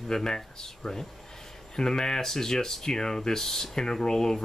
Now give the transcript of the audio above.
The mass, right? And the mass is just, you know, this integral over